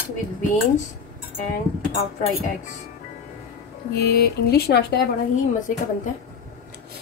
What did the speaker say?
With beans and half fry eggs. ये English नाश्ता है, बड़ा ही मज़े का बनता है।